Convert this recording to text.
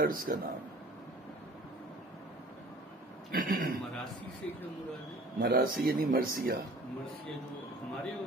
तर्ज का नाम। मरासी से क्या मुराद है? मरासी यानी मरसिया। मरसिया जो हमारे।